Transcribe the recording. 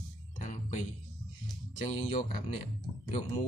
តាំង2អញ្ចឹងយើងយកអានេះយក1។